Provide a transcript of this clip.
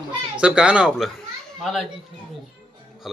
साहेब, काय नाव आपलं? बालाजी.